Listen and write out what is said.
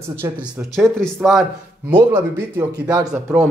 404 stvar mogla bi biti okidač za promjenu.